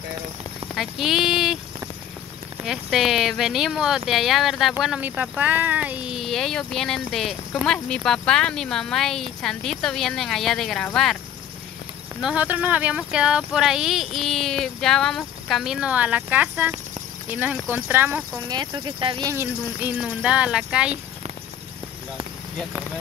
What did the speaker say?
Aquí venimos de allá, ¿verdad? Bueno, mi papá y ellos vienen de... ¿Cómo es? Mi papá, mi mamá y Chandito vienen allá de grabar. Nosotros nos habíamos quedado por ahí y ya vamos camino a la casa y nos encontramos con esto que está bien inundada la calle.